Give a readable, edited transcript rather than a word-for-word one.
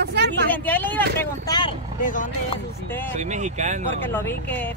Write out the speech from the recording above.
Y yo le iba a preguntar, ¿de dónde es usted? Soy mexicano. Porque lo vi que